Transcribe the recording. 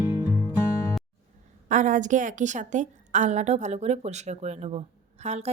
আর আজকে একই সাথে আলনাটাও ভালো করে পরিষ্কার করে নেব। হালকা।